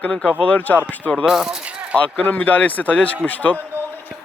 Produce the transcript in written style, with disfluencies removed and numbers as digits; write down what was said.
Hakkı'nın kafaları çarpıştı orada. Hakkı'nın müdahalesi taca çıkmış top.